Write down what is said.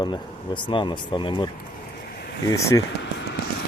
Весна, настане мир. І всі.